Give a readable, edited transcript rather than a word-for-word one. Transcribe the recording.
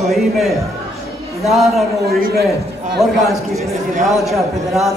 Ime i naravno u ime organskih proizvođača Federacije.